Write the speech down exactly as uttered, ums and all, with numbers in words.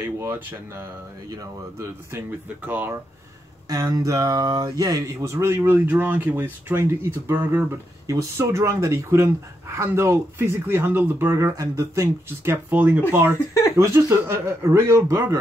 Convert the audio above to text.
Baywatch and uh, you know uh, the, the thing with the car. And uh, yeah, he was really, really drunk. He was trying to eat a burger, but he was so drunk that he couldn't handle, physically handle the burger, and the thing just kept falling apart. It was just a, a, a regular burger.